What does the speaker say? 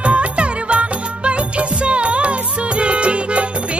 मोटरवा बैठी ससुर जी।